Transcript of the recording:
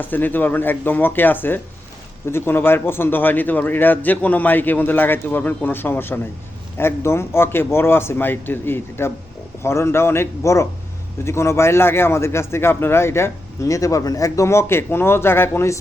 কাছ থেকে নিতে পারবেন, একদম ওকে আছে। যদি কোনো ভাইয়ের পছন্দ হয় নিতে পারবেন। এটা যে কোনো মাইকের মধ্যে লাগাইতে পারবেন, কোনো সমস্যা নাই। একদম ওকে, বড় আছে মাইকের এটা হরনটা অনেক বড়। যদি কোনো বাইর লাগে আমাদের কাছ থেকে আপনারা এটা নিতে পারবেন, একদম ওকে, কোনো জায়গায় কোনো।